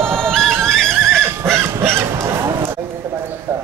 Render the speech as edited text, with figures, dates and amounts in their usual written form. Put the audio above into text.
出てまいりました。